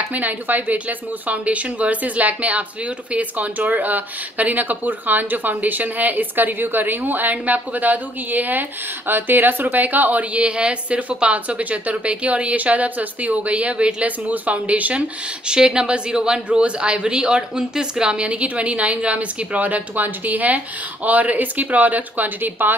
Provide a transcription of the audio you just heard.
Lakme 9 to 5 Weightless Mousse Foundation versus Lakme Absolute Face Contour Kareena Kapoor Khan जो foundation है, इसका review कर रही हूँ। एंड मैं आपको बता दूं कि ये है 1300 रुपए का और ये है सिर्फ 575 रुपए की, और ये शायद अब सस्ती हो गई है। Weightless Mousse Foundation shade number 01 Rose Ivory और 29 ग्राम यानी कि 29 ग्राम इसकी प्रोडक्ट क्वांटिटी है और इसकी प्रोडक्ट क्वांटिटी 5।